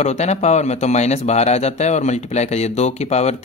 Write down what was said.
होता है ना पावर में, तो माइनस बाहर आ जाता है और मल्टीप्लाई करिए 2 की पावर।